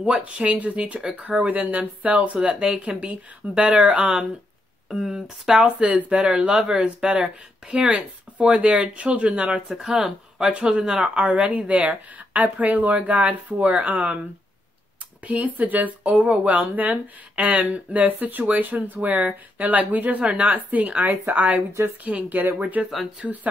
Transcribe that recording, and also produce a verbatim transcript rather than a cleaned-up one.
What changes need to occur within themselves so that they can be better um, spouses, better lovers, better parents for their children that are to come or children that are already there. I pray, Lord God, for um, peace to just overwhelm them. And there are situations where they're like, we just are not seeing eye to eye. We just can't get it. We're just on two separate